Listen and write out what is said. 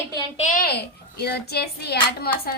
ఏంటి అంటే ఇది వచ్చేసి ఏట మాసం.